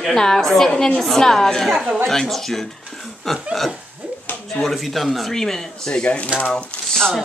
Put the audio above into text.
Now, sitting in the snug. Yeah. Thanks, Jude. So what have you done now? 3 minutes. There you go. Now.